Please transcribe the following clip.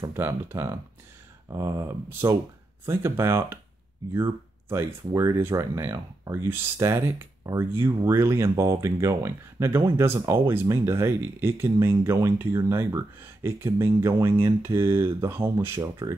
From time to time. So think about your faith, where it is right now. Are you static? Are you really involved in going? Now, going doesn't always mean to Haiti. It can mean going to your neighbor. It can mean going into the homeless shelter. It